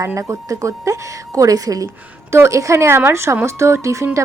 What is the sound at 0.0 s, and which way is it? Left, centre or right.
A woman's voice, right.